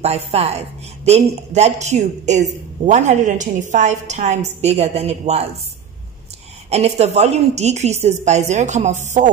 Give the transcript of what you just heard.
by 5, then that cube is 125 times bigger than it was. And if the volume decreases by 0.4